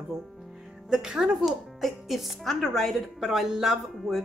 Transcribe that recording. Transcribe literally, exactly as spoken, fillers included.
The Carnival, it's underrated, but I love working.